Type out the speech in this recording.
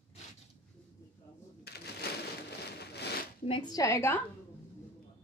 Next आएगा।